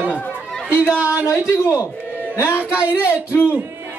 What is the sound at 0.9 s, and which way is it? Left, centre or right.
Speech, right.